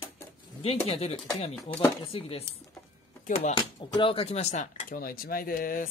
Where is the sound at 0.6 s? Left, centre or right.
Left.